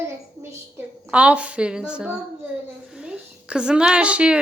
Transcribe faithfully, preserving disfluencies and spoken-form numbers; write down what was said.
Öğretmiştim. Aferin sana. Babam da öğretmiş. Kızım her şeyi.